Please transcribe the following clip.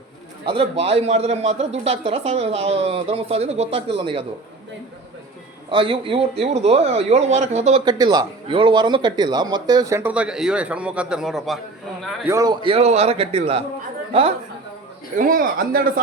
ಅಂದರೆ ಬಾಯಿ ಮಾಡಿದ್ರೆ ಮಾತ್ರ ದುಡ್ಡು ಹಾಕ್ತಾರ ಧರ್ಮಸ್ಥಳದಿಂದ? ಗೊತ್ತಾಗ್ತಿಲ್ಲ ನನಗೆ ಅದು. ಇವ್ರದ್ದು 7 ವಾರಕ್ಕೆ ಸತತವಾಗಿ ಕಟ್ಟಿಲ್ಲ, 7 ವಾರನೂ ಕಟ್ಟಿಲ್ಲ. ಮತ್ತೆ ಸೆಂಟ್ರದಾಗ ಇವರೇ ಷಣ್ಮುಖ ಅಂತಾರೆ ನೋಡ್ರಪ್ಪ, 7 ವಾರ ಕಟ್ಟಿಲ್ಲ. ಹಾಂ, ಹ್ಞೂ, 12.